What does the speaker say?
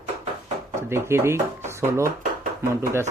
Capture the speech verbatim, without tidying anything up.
তো দেখিয়ে দিই, ষোলো মন্টু দাস।